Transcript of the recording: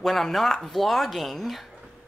When I'm not vlogging,